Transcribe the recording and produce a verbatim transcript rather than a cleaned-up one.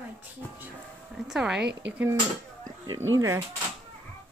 My teacher. It's all right. You can meet her.